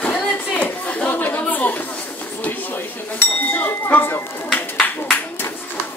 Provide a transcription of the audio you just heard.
Не лети! Давай, давай. Ну, еще, еще.